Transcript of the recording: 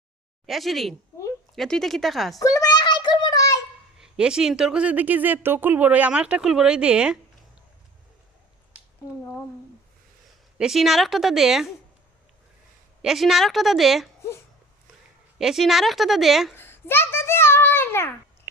এ শিরিন, এ তুই তো কিতা খাস? কুলবড়াই খাই, কুলবড়াই। এ শিরিন, তোর কাছে দেখি যে তো কুল বড়ই, আমার একটা কুল বড়ই দে। এ শিরিন, আর একটা তা দে। এ শিরিন, আর একটা তা দে। এ শিরিন, আর একটা তা দে। যা, হয় না।